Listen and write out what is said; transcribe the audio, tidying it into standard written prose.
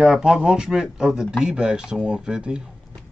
Got Paul Goldschmidt of the D-backs to 150.